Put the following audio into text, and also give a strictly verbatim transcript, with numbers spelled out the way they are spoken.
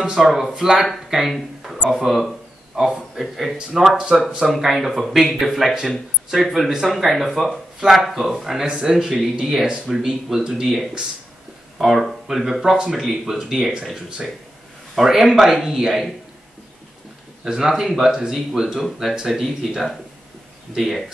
Sort of a flat kind of a of it, it's not some, some kind of a big deflection, so it will be some kind of a flat curve, and essentially ds will be equal to dx, or will be approximately equal to dx, I should say. Or m by E I is nothing but is equal to, let's say, d theta dx.